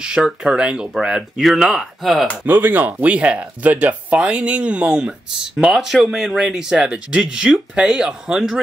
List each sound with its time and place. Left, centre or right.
0.0 s speech: centre
2.4 s speech: right; by 8.5 s centre